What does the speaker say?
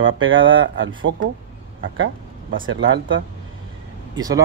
Va pegada al foco, acá va a ser la alta. Y solo